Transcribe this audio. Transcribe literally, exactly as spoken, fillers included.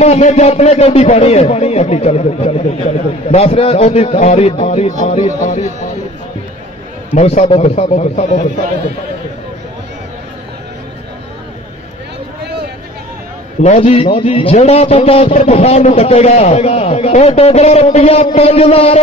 माने जट ने कौडी पानी है। अगली चल चल चल चल दस रहा ओदी आ रही आ रही आ रही आ रही मलिक साहब। लो जी, जेड़ा बंदा अख्तर पठान नूं डकेगा वो डोगरा रुपया पांच हजार।